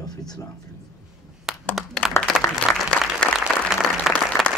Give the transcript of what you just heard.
Fritz Lang.